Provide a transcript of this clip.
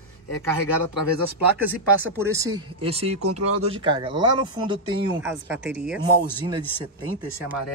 É carregada através das placas e passa por esse controlador de carga. Lá no fundo eu tenho as baterias. Uma usina de 70, esse amarelo.